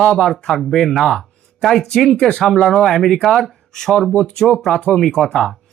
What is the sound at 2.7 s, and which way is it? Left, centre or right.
Speech, centre.